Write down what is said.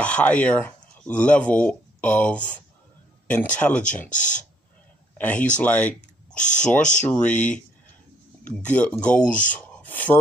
Higher level of intelligence. And he's like, sorcery goes further.